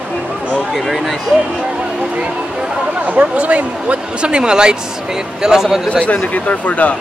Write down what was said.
Okay, very nice. Okay. Unsa may mga lights? Can you tell us about the This is the lights? Indicator for the